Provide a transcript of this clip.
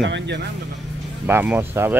Estaban llenándolo. Vamos a ver.